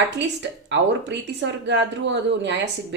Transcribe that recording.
At least ಅವ್ರು ಪ್ರೀತಿಸೋರ್ಗಾದ್ರೂ ಅದು ನ್ಯಾಯ ಸಿಗ್ಬೇಕು.